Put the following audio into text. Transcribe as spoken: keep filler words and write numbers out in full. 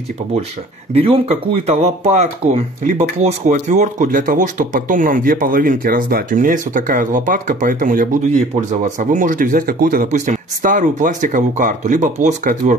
Побольше. Берем какую-то лопатку, либо плоскую отвертку для того, чтобы потом нам две половинки раздать. У меня есть вот такая вот лопатка, поэтому я буду ей пользоваться. Вы можете взять какую-то, допустим, старую пластиковую карту, либо плоскую отвертку.